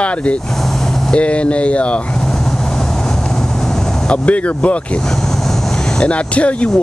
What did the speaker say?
It in a bigger bucket. And I tell you